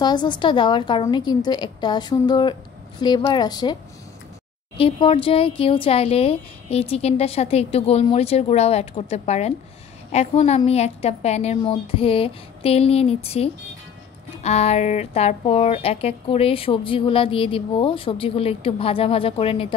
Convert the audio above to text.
Soya সসটা দেওয়ার কারণে কিন্তু একটা সুন্দর ফ্লেভার আসে। এ পর্যায়ে কেউ চাইলে এই চিকেনটার সাথে একটু গোলমরিচের গুঁড়াও অ্যাড করতে পারেন। এখন আমি একটা প্যানের মধ্যে তেল নিয়ে নিচ্ছি, আর তারপর এক এক করে সবজিগুলা দিয়ে দিব। সবজিগুলো একটু ভাজা ভাজা করে নিতে।